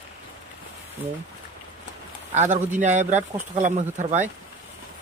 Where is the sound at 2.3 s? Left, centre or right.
Right.